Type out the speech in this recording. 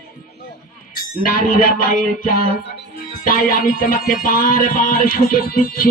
নারীরা মায়ের চাঁদ, তাই আমি তোমাকে বারবার সুযোগ দিচ্ছি।